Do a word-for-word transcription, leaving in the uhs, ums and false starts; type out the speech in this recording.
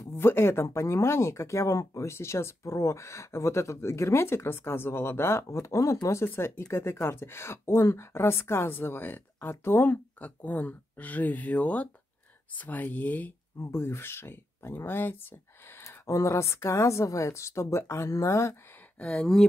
В этом понимании, как я вам сейчас про вот этот герметик рассказывала, да, вот он относится и к этой карте. Он рассказывает о том, как он живет своей бывшей, понимаете? Он рассказывает, чтобы она не